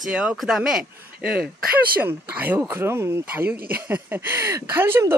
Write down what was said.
그 다음에 예, 칼슘. 아유, 그럼 다육이 칼슘도.